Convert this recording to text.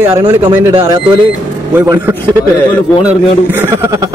അറിയണോല് comment ഇടുക, അറിയാത്തോല് പോയി പണി. ഫോൺ എറിഞ്ഞോണ്ട്.